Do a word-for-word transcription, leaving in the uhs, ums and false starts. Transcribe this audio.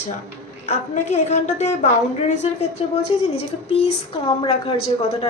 আচ্ছা, আপনাকে এখানটাতে বাউন্ডারিজের ক্ষেত্রে বলছে যে নিজেকে পিস, কাম রাখার যে কথাটা।